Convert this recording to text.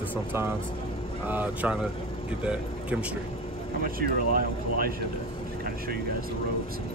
Sometimes trying to get that chemistry. How much do you rely on Calijah to kind of show you guys the ropes?